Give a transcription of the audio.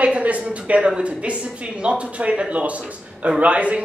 Mechanism together with the discipline not to trade at losses arising.